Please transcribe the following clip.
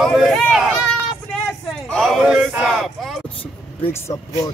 Up Nation. Always up. Big support.